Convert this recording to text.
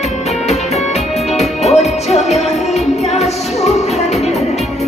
어쩌면 야속하게.